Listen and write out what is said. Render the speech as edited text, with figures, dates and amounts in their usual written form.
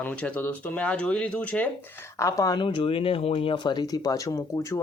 છે. તો દોસ્તો, મેં આ જોઈ લીધું છે. આ પાનું જોઈને હું અહીંયા ફરીથી પાછું મૂકું છું.